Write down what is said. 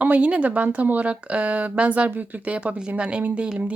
Ama yine de ben tam olarak benzer büyüklükte yapabildiğimden emin değilim.